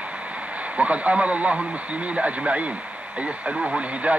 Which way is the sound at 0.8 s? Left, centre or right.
Right.